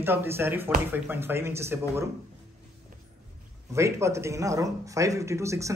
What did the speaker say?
Of the saree 45.5 inches above வரும். Wait பார்த்துட்டிங்கன்னா around 550 to 600.